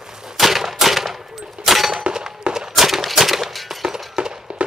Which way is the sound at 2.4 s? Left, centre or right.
Right.